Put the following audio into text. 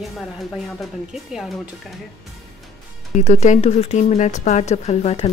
हमारा हलवा यहाँ पर बनके तैयार हो चुका है। तो 10 to 15 minutes बाद जब हलवा ठंडा।